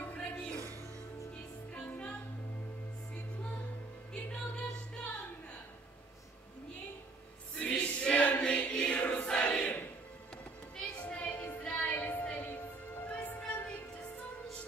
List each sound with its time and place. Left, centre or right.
0.0 s music: centre
1.7 s music: centre
4.1 s music: centre
7.5 s choir: centre
10.8 s music: centre